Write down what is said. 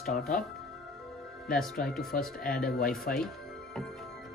Start up. Let's try to first add a Wi-Fi.